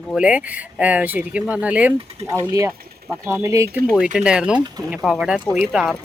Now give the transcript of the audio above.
അതുപോലെ ശരിക്കും പറഞ്ഞാൽ ഔലിയ മഖാമിലേക്കും പോയിട്ടുണ്ടായിരുന്നു. അപ്പോൾ അവിടെ പോയി.